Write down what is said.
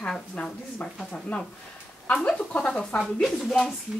Have now, this is my pattern. Now I'm going to cut out of fabric. This is one sleeve.